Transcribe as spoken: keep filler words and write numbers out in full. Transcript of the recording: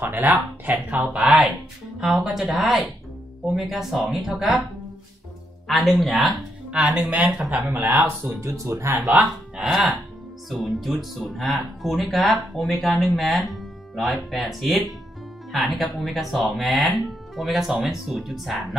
ถอนได้แล้วแทนเข้าไปเราก็จะได้โอเมก้าสองนี่เท่ากับ อาร์ หนึ่ง แม่นหยัง อาร์ หนึ่ง แม่นคำถามมาแล้ว ศูนย์จุดศูนย์ห้าบ่อ่า ศูนย์จุดศูนย์ห้า คูณให้กับโอเมก้าหนึ่งแม่นหนึ่งร้อยแปดสิบ หารให้กับโอเมก้าสองแม่นโอเมก้าสองแม่น ศูนย์จุดสาม